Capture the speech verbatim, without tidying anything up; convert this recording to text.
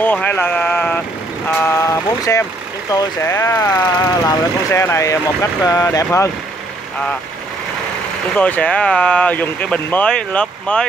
Hay là à, muốn xem, chúng tôi sẽ làm lại con xe này một cách đẹp hơn. À, chúng tôi sẽ dùng cái bình mới, lớp mới.